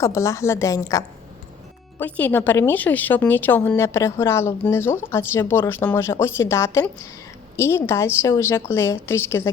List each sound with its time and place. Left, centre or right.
0.0 s a woman's voice: centre